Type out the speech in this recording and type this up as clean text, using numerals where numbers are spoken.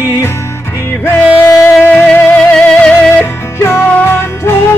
Yvette John.